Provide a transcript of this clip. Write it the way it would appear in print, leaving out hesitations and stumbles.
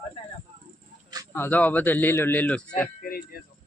હા, જો બધું લીલું લીલું જ છે.